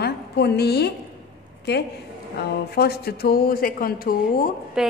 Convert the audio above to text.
For knee, okay, first toe, second toe.